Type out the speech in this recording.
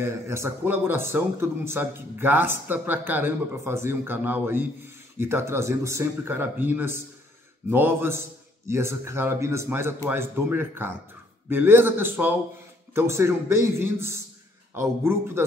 Essa colaboração que todo mundo sabe que gasta pra caramba para fazer um canal aí e tá trazendo sempre carabinas novas e essas carabinas mais atuais do mercado. Beleza, pessoal? Então sejam bem-vindos ao grupo das